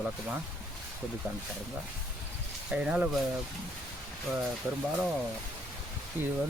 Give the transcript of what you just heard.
விளக்கமாக சொல்லி காமிச்சாருங்க. அதனால் பெரும்பாலும் இது வந்து.